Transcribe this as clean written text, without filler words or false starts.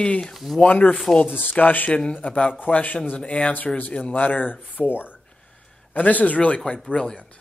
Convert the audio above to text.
Wonderful discussion about questions and answers in letter 4. And this is really quite brilliant.